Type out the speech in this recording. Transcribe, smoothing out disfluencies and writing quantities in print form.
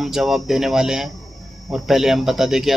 जवाब देने वाले हैं। और पहले हम बता दें कि।